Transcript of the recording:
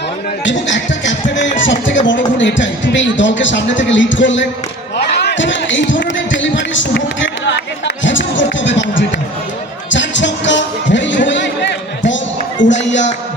এবং একটা ক্যাপ্টেনের সব থেকে বড় গুণ এটাই, তুমি দলকে সামনে থেকে লিড করলে। তবে এই ধরনের ডেলিভারি শুভমকে হজম করতে হবে বাউন্ডারিটা। চার ছক্কা হই হই বল উড়াইয়া।